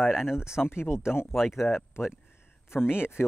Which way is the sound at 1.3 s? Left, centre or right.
Centre.